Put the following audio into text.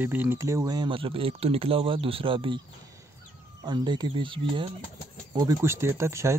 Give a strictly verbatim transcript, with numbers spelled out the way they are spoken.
भी निकले हुए हैं, मतलब एक तो निकला हुआ है, दूसरा अभी अंडे के बीच भी है, वो भी कुछ देर तक शायद।